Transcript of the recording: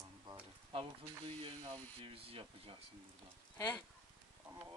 Bari. Abi fındığın yerine abi cevizi yapacaksın burada. He? Ama.